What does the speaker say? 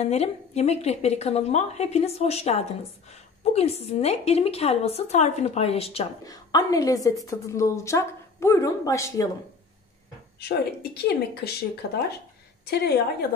Yemek Rehberi kanalıma hepiniz hoş geldiniz. Bugün sizinle irmik helvası tarifini paylaşacağım. Anne lezzeti tadında olacak. Buyurun başlayalım. Şöyle 2 yemek kaşığı kadar tereyağı ya da